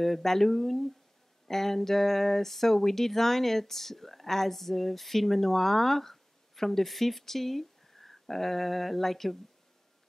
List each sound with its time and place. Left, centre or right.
0.0 s speech: centre